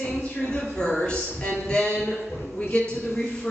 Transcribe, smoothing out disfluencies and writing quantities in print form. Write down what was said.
Sing through the verse, and then we get to the refrain.